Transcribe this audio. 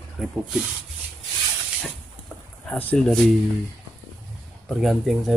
Revopit. Hasil dari pergantian yang saya